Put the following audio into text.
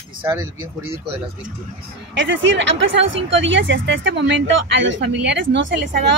El bien jurídico de las víctimas. Es decir, han pasado 5 días y hasta este momento a los familiares no se les ha dado.